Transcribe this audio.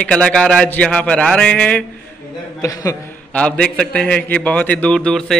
कलाकार आज यहाँ पर आ रहे हैं, तो आप देख सकते हैं कि बहुत ही दूर दूर से।